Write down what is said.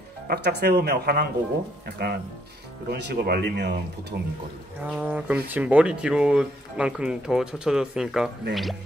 바짝 세우면 화난 거고 약간 이런 식으로 말리면 보통인 거죠. 아, 그럼 지금 머리 뒤로만큼 더 젖혀졌으니까 네.